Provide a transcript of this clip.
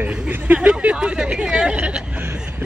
No father here.